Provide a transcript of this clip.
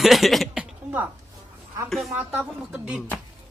Sumpah. Sampai mata pun berkedip.